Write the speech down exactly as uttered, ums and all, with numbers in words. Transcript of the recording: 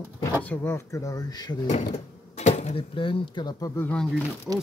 Pour savoir que la ruche elle est, elle est pleine, qu'elle n'a pas besoin d'une hausse.